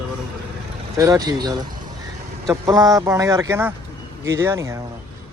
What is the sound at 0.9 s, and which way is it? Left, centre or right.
Speech, centre.